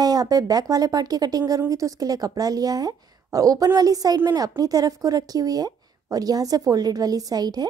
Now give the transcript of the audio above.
मैं यहाँ पे बैक वाले पार्ट की कटिंग करूँगी तो उसके लिए कपड़ा लिया है और ओपन वाली साइड मैंने अपनी तरफ को रखी हुई है और यहाँ से फोल्डेड वाली साइड है।